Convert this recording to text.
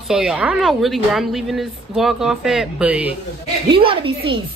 So y'all, I don't know really where I'm leaving this vlog off at, but we want to be seen.